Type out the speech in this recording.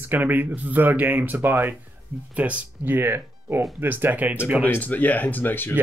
Going to be the game to buy this year or this decade, to be honest. Into next year as